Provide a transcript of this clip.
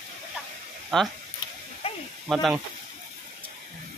Ah? Matang.